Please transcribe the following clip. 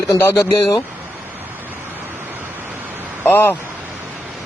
Ang dagat, guys, oh. Ah.